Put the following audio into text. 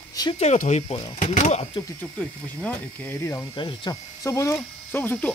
실제가 더 이뻐요. 그리고 앞쪽 뒤쪽도 이렇게 보시면 이렇게 L이 나오니까 좋죠. 서브 속도.